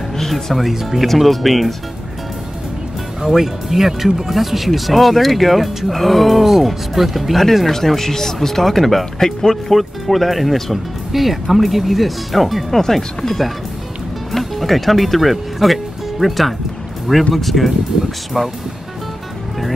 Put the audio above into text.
Let me get some of these beans. Get some of those beans. Oh wait, you have two bowls. That's what she was saying. Oh, there you go. You got two bowls. Oh, split the beans. I didn't understand what she was talking about. Hey, pour that in this one. Yeah, I'm gonna give you this. Oh, here. Oh, thanks. Look at that. Huh? Okay, time to eat the rib. Okay, rib time. Rib looks good. Looks smoked. There